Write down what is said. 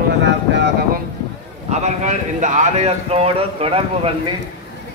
அவர்கள் இந்த ஆலயத்தோடு தொடர்பு பண்ணி.